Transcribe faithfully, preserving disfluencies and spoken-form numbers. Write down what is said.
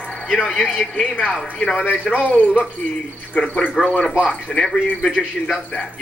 You know, you, you came out, you know, and they said, oh, look, he's gonna put a girl in a box, and every magician does that.